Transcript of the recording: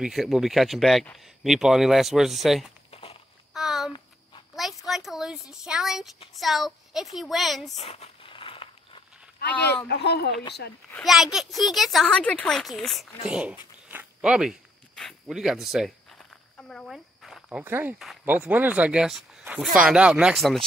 We'll be catching back. Meatball, any last words to say? Blake's going to lose the challenge, so if he wins, I get a ho-ho, you said. Yeah, he gets 100 Twinkies. Dang. Bubby, what do you got to say? I'm going to win. Okay. Both winners, I guess. We'll find out next on the